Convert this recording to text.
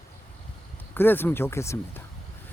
그랬으면 좋겠습니다.